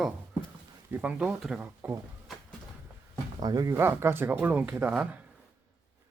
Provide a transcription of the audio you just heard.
이 방도 들어갔고, 아, 여기가 아까 제가 올라온 계단.